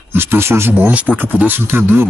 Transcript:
Expressões humanas para que eu pudesse entender.